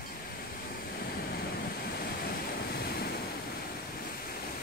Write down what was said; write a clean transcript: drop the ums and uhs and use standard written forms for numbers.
(no speech)